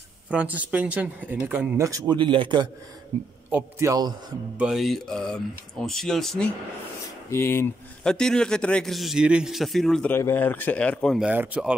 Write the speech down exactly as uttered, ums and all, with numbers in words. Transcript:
Front suspension en ek kan niks olielekke optel by um, ons seels nie. En natuurlik 'n trekker soos hierdie, sy vierwiel dryf werk, sy aircon werk, so al.